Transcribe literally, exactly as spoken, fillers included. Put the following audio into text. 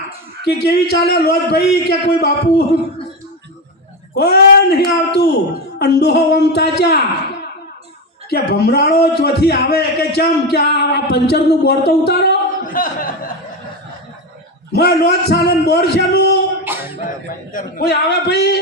કે કેવી ચાલે લોજ ભાઈ? કે કોઈ બાપુ કોઈ નહીં આવતું. અંડો વમતા ચા કે ભમરાળો ચોથી આવે કે ચમ કે આ આ પંચરનું બોર્ડ તો ઉતારો. મેં લોજ ચાલે ને બોર્ડ છે નું કોઈ આવે ભાઈ?